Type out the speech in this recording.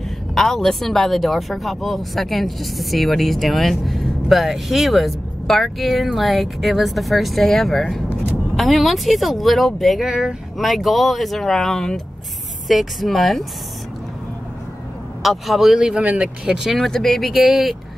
I'll listen by the door for a couple seconds just to see what he's doing. But he was barking like it was the first day ever. I mean, once he's a little bigger, my goal is around 6 months. I'll probably leave him in the kitchen with the baby gate.